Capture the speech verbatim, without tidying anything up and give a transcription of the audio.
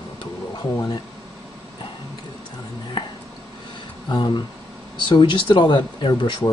I'll put a little hole in it and get it down in there. Um, so we just did all that airbrush work.